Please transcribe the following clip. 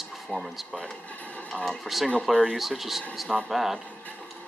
Performance, but for single player usage, it's not bad.